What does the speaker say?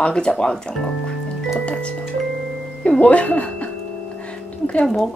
와그작 와그작 먹고 코딱지 먹고. 이게 뭐야? 좀 그냥 먹어.